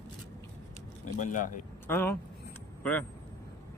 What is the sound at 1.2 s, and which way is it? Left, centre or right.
Speech, left.